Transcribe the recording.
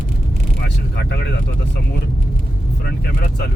माळशेज घाटाकडे जातो. आता समोर फ्रंट कॅमेराच चालू.